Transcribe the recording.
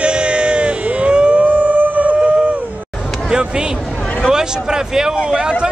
Eu vim hoje pra ver o Elton.